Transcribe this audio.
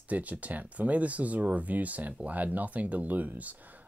Ditch attempt. For me, this is a review sample. I had nothing to lose.